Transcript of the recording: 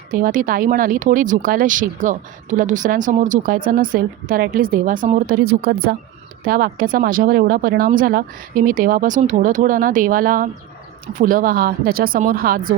तेव्हा ती ताई म्हणाली, थोडी झुकायला शिक गं, तुला दुसऱ्यांसमोर झुकायचं नसेल तर ॲटलिस्ट देवासमोर तरी झुकत जा. त्या वाक्याचा माझ्यावर एवढा परिणाम झाला की मी तेव्हापासून थोडं थोडं ना देवाला फुलं वाहा, त्याच्यासमोर हात जोड.